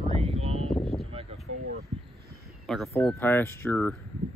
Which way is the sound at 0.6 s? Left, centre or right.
Centre.